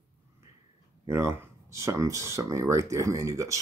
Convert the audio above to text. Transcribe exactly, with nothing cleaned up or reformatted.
You know, something, something ain't right there, man. You got